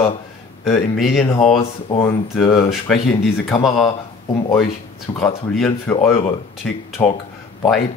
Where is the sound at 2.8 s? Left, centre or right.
Centre.